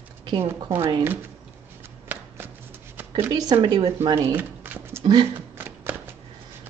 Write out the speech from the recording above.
King of Coin. Could be somebody with money.